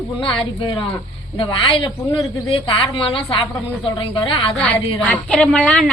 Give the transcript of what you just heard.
புண்ணு ஆறி போயிடும். இந்த வாயில புண்ணு இருக்குது, காரமாலாம் சாப்பிடணும்னு சொல்றீங்க பாரு, அது ஆறிடும். அக்கிரமெல்லாம்.